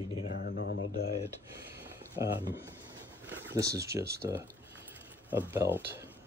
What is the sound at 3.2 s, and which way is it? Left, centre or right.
Speech, centre.